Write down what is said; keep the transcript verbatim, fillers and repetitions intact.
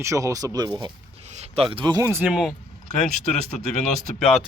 Нічого особливого. Так, двигун зніму. К М чотириста дев'яносто п'ять.